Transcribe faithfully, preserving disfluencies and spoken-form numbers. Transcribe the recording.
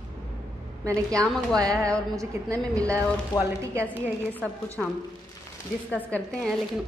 मैंने क्या मंगवाया है और मुझे कितने में मिला है और क्वालिटी कैसी है, ये सब कुछ हम डिस्कस करते हैं। लेकिन।